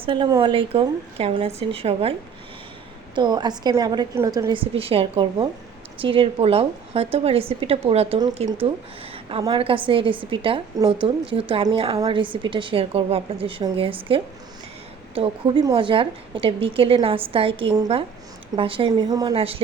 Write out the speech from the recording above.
আসসালামু আলাইকুম, কেমন আছেন সবাই? তো আজকে আমি আবার একটি নতুন রেসিপি শেয়ার করব, চিড়ের পোলাও। হয়তো বা রেসিপিটা পুরাতন, কিন্তু আমার কাছে রেসিপিটা নতুন, যেহেতু আমি আমার রেসিপিটা শেয়ার করব আপনাদের সঙ্গে আজকে। তো খুবই মজার, এটা বিকেলে নাস্তায় কিংবা বাসায় মেহমান আসলে।